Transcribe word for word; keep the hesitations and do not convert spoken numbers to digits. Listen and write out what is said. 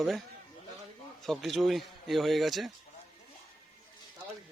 হবে, সব কিছুই ইয়ে হয়ে গেছে।